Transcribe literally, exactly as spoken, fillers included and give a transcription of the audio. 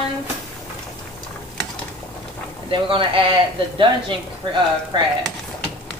And then we're gonna add the Dungeon uh, crabs.